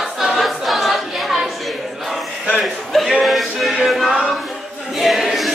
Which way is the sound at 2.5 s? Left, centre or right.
Centre.